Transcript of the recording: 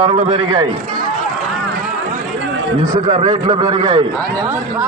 ధరలు పెరిగాయి, ఇసుక రేట్లు పెరిగాయి.